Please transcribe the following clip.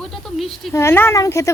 ওটা তো মিষ্টি। হ্যাঁ, না না, আমি খেতে।